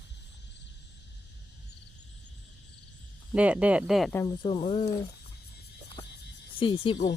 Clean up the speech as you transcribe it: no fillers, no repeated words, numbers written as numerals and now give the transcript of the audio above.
แดดแดดแดดท่านผู้ชมเอ้ย40 อง